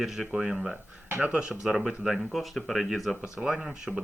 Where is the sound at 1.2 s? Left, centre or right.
Right.